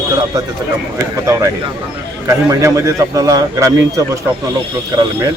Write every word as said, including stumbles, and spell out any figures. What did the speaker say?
तर आता त्याचं काम प्रगतीपथावर आहे. काही महिन्यामध्येच आपल्याला ग्रामीणचं बस स्टॉप आपल्याला उपलब्ध करायला मिळेल.